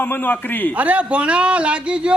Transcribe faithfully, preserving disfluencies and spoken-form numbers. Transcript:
અમે નોકરી. અરે ભણા, લાગી ગયો.